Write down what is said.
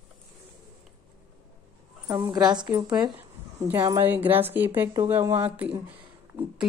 हम ग्रास के ऊपर जहाँ हमारे ग्रास की इफेक्ट होगा वहाँ।